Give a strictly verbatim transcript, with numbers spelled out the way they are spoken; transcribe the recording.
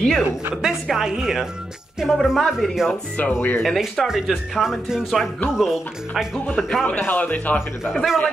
You, but this guy here came over to my video. That's so weird. And they started just commenting. So I Googled, I Googled the comments. What the hell are they talking about? Because they were like,